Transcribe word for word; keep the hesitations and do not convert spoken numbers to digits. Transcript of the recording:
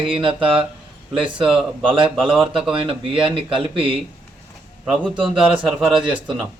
హీనత plus బల బలవర్ధకమైన బియ్యాన్ని కలిపి ప్రభుత్వం ద్వారా సరఫరా చేస్తున్నాం.